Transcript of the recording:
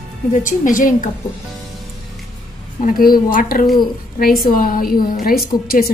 ఇది వచ్చి measuring cup. మనకి water rice cook చేసే.